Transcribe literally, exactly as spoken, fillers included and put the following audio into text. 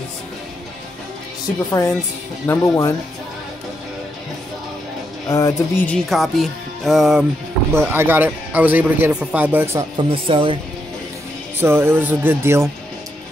Super Friends number one. Uh, it's a V G copy, um, but I got it. I was able to get it for five bucks from the seller, so it was a good deal.